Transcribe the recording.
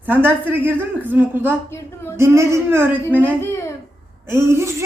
Sen derslere girdin mi kızım okulda? Girdim anne. Dinledin mi öğretmeni? Dinledim. Hiçbir şey.